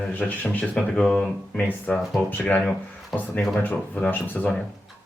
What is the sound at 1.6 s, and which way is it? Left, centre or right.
Speech, left.